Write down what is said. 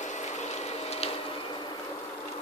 (no speech)